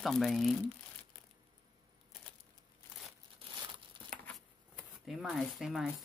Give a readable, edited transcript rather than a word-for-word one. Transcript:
Também. Tem mais, tem mais.